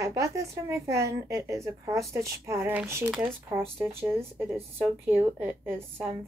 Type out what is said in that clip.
I bought this from my friend. It is a cross stitch pattern. She does cross stitches. It is so cute. It is some